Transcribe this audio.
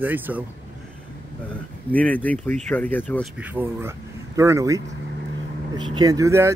So need anything, please try to get to us before during the week. If you can't do that,